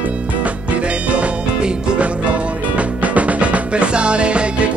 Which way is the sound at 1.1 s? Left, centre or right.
Right.